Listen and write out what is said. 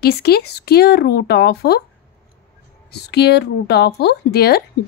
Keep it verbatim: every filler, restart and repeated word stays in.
किसके? Square root of square root of their.